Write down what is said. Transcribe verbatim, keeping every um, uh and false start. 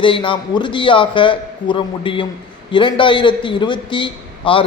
இதை நாம் உறுதியாக கூற முடியும். இரண்டாயிரத்தி இருபத்தி ஆறு.